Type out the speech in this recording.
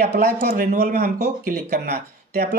Apply for renewal में हमको click करना है। तो अप्लाई।